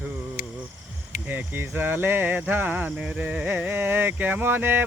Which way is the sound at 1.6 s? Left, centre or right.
Right.